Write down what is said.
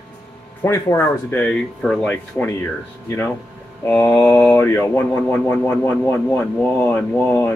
24 hours a day for like 20 years, you know? Audio 1 1 1 1 1 1 1 1 1 1.